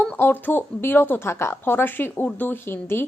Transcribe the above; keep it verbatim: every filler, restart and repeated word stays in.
অর্থ বিরত থাকা। ফরাসি, উর্দু, হিন্দি।